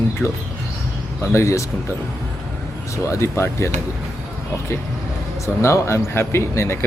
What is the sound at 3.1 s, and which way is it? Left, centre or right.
Speech, left.